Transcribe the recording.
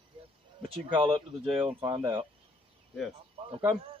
But you can call up to the jail and find out. Yes. Okay?